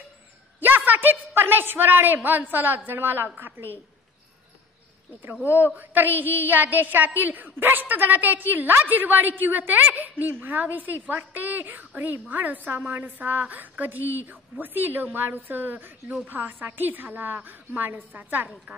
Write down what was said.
यासाठीच परमेश्वराने माणसाला जन्माला घातले. मित्र हो, तरीही या देशातील भ्रष्ट जनतेची लाजिरवाणी किव येते. मी म्हणावेसे वाटते, अरे माणसा माणसा, कधी वसील माणूस लोभासाठी झाला माणसाचा रेका.